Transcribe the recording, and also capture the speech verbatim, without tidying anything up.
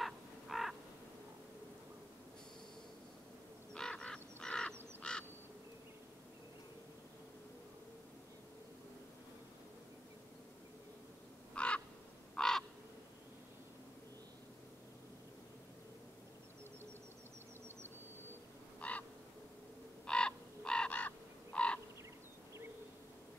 (no speech)